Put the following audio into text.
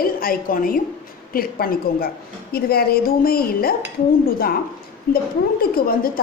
ஐக்கானையும் கிளிக் பண்ணிக்கோங்க. இது வேறு எதுவுமே இல்லை, பூண்டு தான். இந்த பூண்டுக்கு வந்து